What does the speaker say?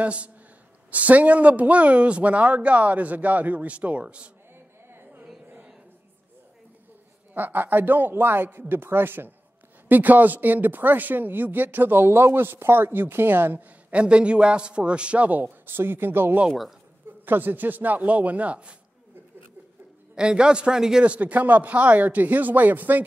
Singing the blues when our God is a God who restores. I don't like depression, because in depression you get to the lowest part you can, and then you ask for a shovel so you can go lower, because it's just not low enough. And God's trying to get us to come up higher to His way of thinking.